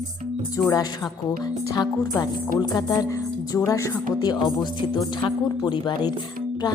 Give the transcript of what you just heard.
জোড়াসাঁকো ঠাকুরবাড়ি কলকাতার জোড়াসাঁকোতে অবস্থিত ঠাকুর পরিবারের।